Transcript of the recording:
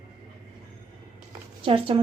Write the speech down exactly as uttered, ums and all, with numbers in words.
চার চামচ।